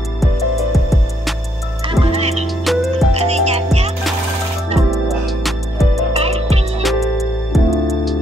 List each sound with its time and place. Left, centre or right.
1.9 s music: centre
2.6 s music: centre
3.1 s music: centre
4.9 s music: centre
6.1 s music: centre
6.8 s music: centre